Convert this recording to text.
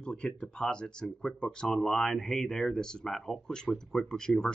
Duplicate deposits in QuickBooks Online. Hey there, this is Matt Holquist with the QuickBooks University.